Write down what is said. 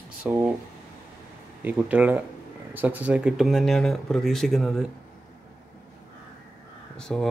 So ഈ കുട്ടികളുടെ success ആയി കിട്ടും തന്നെയാണ് പ്രതീക്ഷിക്കുന്നത്. സോ.